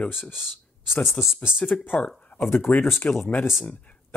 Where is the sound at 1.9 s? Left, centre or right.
Centre.